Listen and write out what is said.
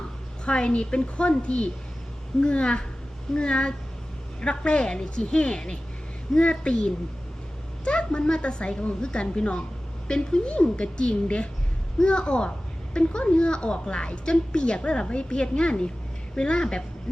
ข่อยนี่เป็นคนที่เหงื่อรักแร้นี่ ขี้แห้นี่ เหงื่อตีน จักมันมาแต่ไสก็บ่ฮู้คือกันพี่น้อง เป็นผู้หญิงก็จริงเด้ เหงื่อออก เป็นคนเหงื่อออกหลาย จนเปียกเลยล่ะ ไปเฮ็ดงานนี่ เวลาแบบ